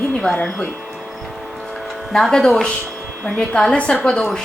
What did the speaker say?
निवारण होईल. नागदोष म्हणजे कालसर्पदोष.